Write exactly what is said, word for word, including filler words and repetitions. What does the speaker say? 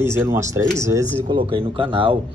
Fiz ele umas três vezes e coloquei no canal.